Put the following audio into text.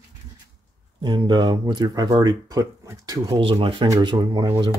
And I've already put like two holes in my fingers when I wasn't